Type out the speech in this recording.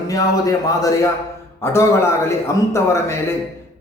ಇನ್ಯಾವುದೇ ಮಾದರಿಯ ಆಟೋಗಳಾಗಲಿ ಅಂಥವರ ಮೇಲೆ.